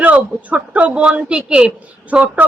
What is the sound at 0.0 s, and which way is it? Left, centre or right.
A woman's voice, right.